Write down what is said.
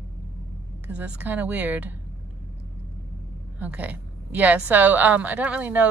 Because that's kind of weird. Okay. Yeah, so I don't really know.